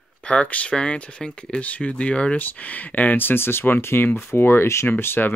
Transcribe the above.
Parks variant, I think, is who the artist. And since this one came before issue number 7,